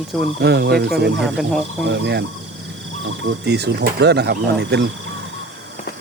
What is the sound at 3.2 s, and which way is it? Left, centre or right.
Speech, right.